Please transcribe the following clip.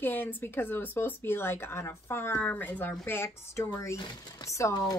Chickens because it was supposed to be like on a farm is our backstory. So